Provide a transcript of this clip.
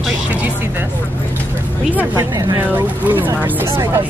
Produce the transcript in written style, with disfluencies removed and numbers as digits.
Wait, did you see this? We have like no room on this plane.